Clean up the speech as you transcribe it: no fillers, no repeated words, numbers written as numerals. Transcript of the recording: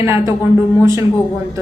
ತಗೊಂಡು ಮೋಷನ್ಗೆ ಹೋಗುವಂಥದ್ದು.